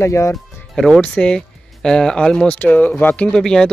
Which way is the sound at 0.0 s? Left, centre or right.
Left.